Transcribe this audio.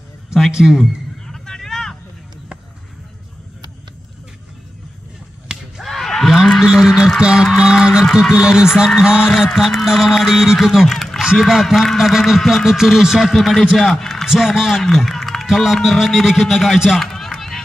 Thank you. ഗ്രൗണ്ടിലൊരു നൃത്തം, ആ നൃത്തത്തിലൊരു സംഹാര താണ്ഡവമാടിയിരിക്കുന്നു. ശിവ താണ്ഡവ നൃത്തം വെച്ചൊരു ഷോട്ട് മടിച്ച ജോമാൻ കള്ളം നിറഞ്ഞിരിക്കുന്ന കാഴ്ച.